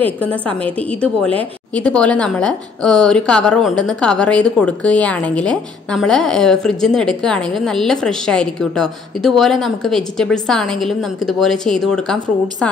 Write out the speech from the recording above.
വെക്കുന്ന സമയത്ത് ഇതുപോലെ നമ്മൾ ഒരു കവർ കൊണ്ടൊന്ന് കവർ ചെയ്ത് കൊടുക്കുകയാണെങ്കിൽ നമ്മൾ ഫ്രിഡ്ജിൽ നിന്ന് എടുക്കുകയാണെങ്കിലും നല്ല ഫ്രഷ് ആയിരിക്കും കേട്ടോ. ഇതുപോലെ നമുക്ക് വെജിറ്റബിൾസ് ആണെങ്കിലും നമുക്കിതുപോലെ ചെയ്ത് കൊടുക്കാം, ഫ്രൂട്ട്സ്.